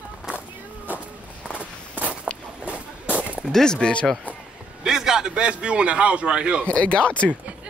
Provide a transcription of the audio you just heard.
This bitch, huh? This got the best view in the house right here. It got to.